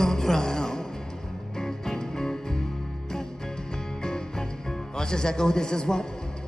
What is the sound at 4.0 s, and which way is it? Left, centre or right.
Music, centre.